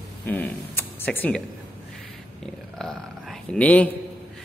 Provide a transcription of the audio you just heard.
Seksi nggak? Ya, ini.